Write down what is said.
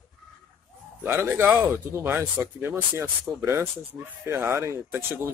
Lá era legal e tudo mais, só que mesmo assim as cobranças me ferraram, até que chegou um